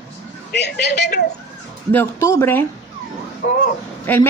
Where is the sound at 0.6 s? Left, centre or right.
Left.